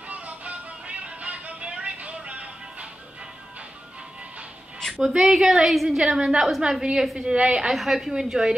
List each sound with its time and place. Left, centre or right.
0.1 s music: right
5.0 s a woman's voice: centre
7.7 s a woman's voice: centre
8.1 s a woman's voice: centre